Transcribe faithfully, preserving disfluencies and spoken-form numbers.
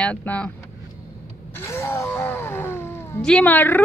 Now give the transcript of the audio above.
Понятно. Дима.